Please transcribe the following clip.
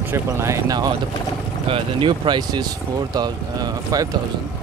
999. Now the new price is 4,000, 5,000.